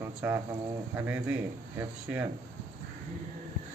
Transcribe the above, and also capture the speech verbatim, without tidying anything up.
ప్రోత్సాహము అనేది ఎఫిషియన్.